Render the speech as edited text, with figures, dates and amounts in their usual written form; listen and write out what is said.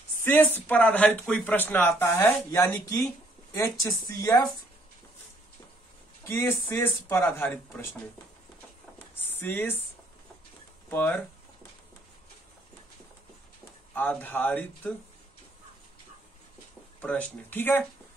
शेष पर आधारित कोई प्रश्न आता है, यानी कि HCF के शेष पर आधारित प्रश्न, शेष पर आधारित प्रश्न, ठीक है।